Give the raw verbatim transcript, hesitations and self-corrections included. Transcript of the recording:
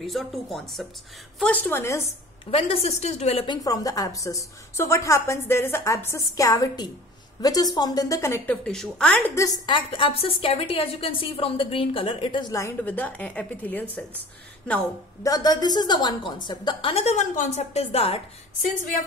Or two concepts. First one is when the cyst is developing from the abscess. So what happens, there is an abscess cavity which is formed in the connective tissue, and this abscess cavity, as you can see from the green color, it is lined with the epithelial cells. Now, the, the, this is the one concept. The another one concept is that since we have